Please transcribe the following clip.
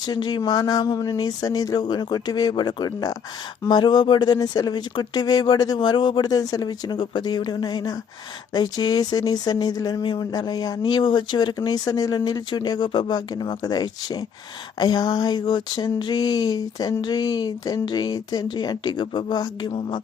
తండ్రి, మా నామమును నీ సన్నిధిలో కొట్టివేయబడకుండా మరువబడదని సెలవిచ్చి, కొట్టివేయబడదు మరువబడదని సెలవిచ్చిన గొప్ప దేవుడు నాయన, దయచేసి నీ సన్నిధిలో మేము ఉండాలయ్యా. నీవు వచ్చే వరకు నీ సన్నిధిలో నిలిచి ఉండే గొప్ప భాగ్యాన్ని మాకు దయచే అయ్యా. ఇగో తండ్రి, తండ్రి, తండ్రి, తండ్రి, అట్టి గొప్ప భాగ్యము మాకు.